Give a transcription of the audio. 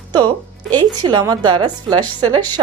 তো এই ছিল আমার দারাজ ফ্ল্যাশ সেলের।